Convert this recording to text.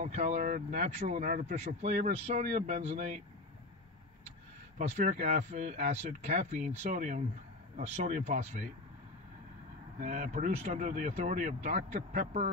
Color, natural and artificial flavors, sodium benzoate, phosphoric acid, caffeine, sodium phosphate. Produced under the authority of Dr. Pepper